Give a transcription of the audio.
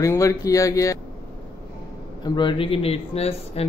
Work किया गया है। एम्ब्रॉयडरी की नीटनेस एंड।